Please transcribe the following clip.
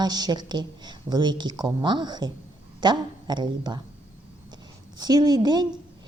Ящірки, великі комахи та риба. Цілий день.